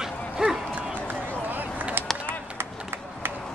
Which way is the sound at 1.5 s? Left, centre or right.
Right.